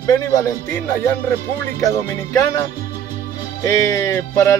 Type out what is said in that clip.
Benny Valentín, allá en República Dominicana. Para